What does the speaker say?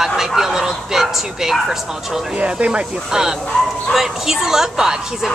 Might be a little bit too big for small children. Yeah, they might be afraid. But he's a love bug. He's a